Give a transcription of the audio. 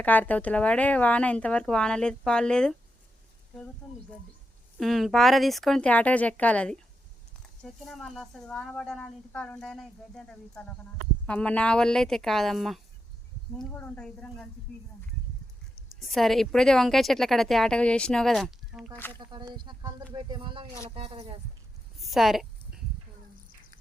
కార్తవతల పడే వాన ఇంతవరకు వాన లేదు పాలు లేదు. తెగుతుంది గడ్డి. పార తీసుకొని తేటగా చెక్కాలి అది. చెక్కినా మళ్ళీ వస్తుంది. వాన పడ్డా ఇంటికాడ ఉండైనా ఈ గడ్డి అంతా పీకాలి ఒకనాడు. అమ్మ నా వల్ల అయితే కాదమ్మా. నేను కూడా ఉంటా, ఇద్దరం కలిసి పీకుదాం. సరే, ఇప్పుడైతే వంకాయ చెట్ల కాడ తేటగా చేసినావు కదా. వంకాయ చెట్ల కాడ చేసిన కందులు పెట్టే మందం ఇవాళ తేటగా చేస్తా. సరే.